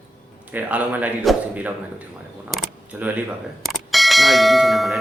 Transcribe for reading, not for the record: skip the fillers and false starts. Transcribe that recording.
ကဲအားလုံးပဲလိုက်ကြည့်လို့အဆင်ပြေတော့မယ်လို့ထင်ပါတယ်ပေါ့နော်။ကျွန်တော်လေးပါပဲ။ကျွန်တော် YouTube channel မှာလည်း။